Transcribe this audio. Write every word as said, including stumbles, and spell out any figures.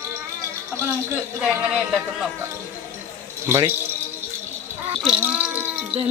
അപ്പോൾ നമുക്ക് ഇതെങ്ങനെ ഉണ്ടാക്കുന്ന നോക്കാം. ബടി. ഇത്.